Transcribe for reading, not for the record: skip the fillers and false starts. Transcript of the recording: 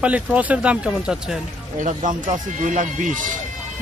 নেপালি ক্রসের দাম কেমন চাচ্ছেন? এটার দাম চাচ্ছি 2,20,000।